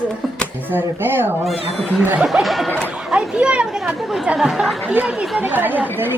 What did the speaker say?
뱃살을 빼요. 자꾸 비유해. 아니, 비유하려고 내가 안 빼고 있잖아. 비유할 게 있어야 될 거 아니야.